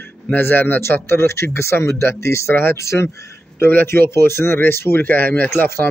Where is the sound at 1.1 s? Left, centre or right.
Left.